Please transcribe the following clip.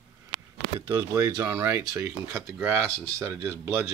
Get those blades on right so you can cut the grass instead of just bludgeoning.